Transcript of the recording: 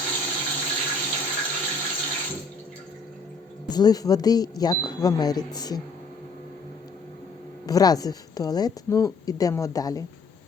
Злив води, як в Америці. Вразив туалет, ну, ідемо далі.